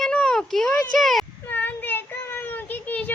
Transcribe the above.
কেন, কি হয়েছে? মা দেখো আমার মুখে কি।